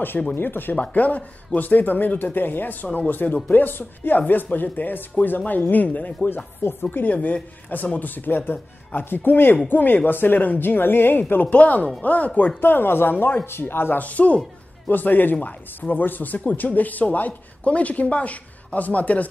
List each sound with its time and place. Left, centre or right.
0.3 s speech: left
0.7 s speech: left
7.1 s a man's voice: left
11.5 s a man's voice: left
14.0 s a man's voice: left